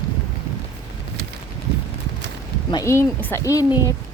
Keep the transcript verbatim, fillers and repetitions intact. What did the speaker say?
Main, sa init.